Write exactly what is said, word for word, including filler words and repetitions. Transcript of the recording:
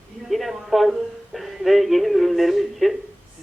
Yine farklı ve yeni ürünlerimiz için.